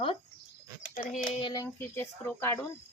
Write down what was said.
आहोत. तर हे एलएनकीचे स्क्रू काढून.